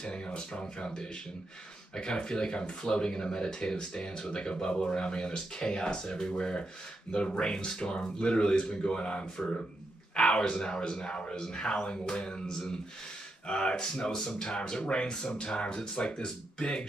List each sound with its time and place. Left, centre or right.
0.0 s speech: left
14.1 s speech: left